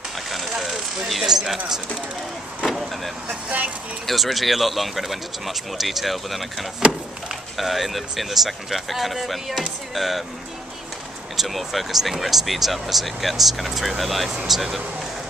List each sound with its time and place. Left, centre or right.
0.3 s mechanisms: centre
1.2 s speech: centre
2.6 s vehicle: centre
3.4 s speech: right
4.0 s speech: centre
7.5 s speech: centre
11.3 s speech: centre